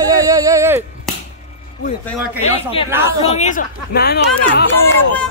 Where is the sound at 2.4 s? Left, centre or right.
Centre.